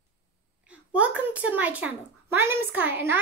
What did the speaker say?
Welcome to my channel. My name is Kai and I